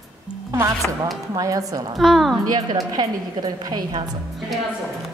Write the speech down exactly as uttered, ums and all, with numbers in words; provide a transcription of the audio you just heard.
他妈走了，他妈要走了，哦，你要给他拍，你就给他拍一下子。不要走。